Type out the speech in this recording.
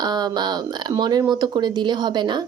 মনের মতো করে দিলে হবে না।